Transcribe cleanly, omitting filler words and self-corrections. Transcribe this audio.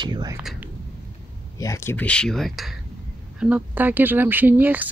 Wysiłek. Jaki wysiłek? No taki, że nam się nie chce.